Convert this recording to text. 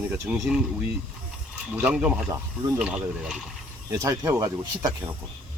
그러니까 정신 우리 무장 좀 하자, 훈련 좀 하자 그래가지고 내 차에 태워가지고 시딱 해놓고.